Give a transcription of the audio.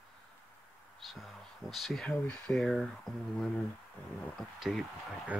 So we'll see how we fare over winter, and we'll update. I